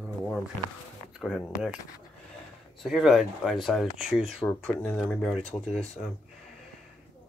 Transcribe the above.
A little warm here. Let's go ahead and next. So here's what I decided to choose for putting in there. Maybe I already told you this.